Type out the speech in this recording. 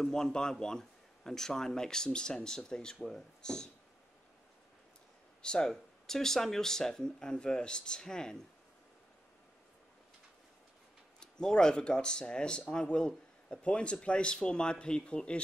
Them one by one and try and make some sense of these words. So, 2 Samuel 7 and verse 10. Moreover, God says, I will appoint a place for my people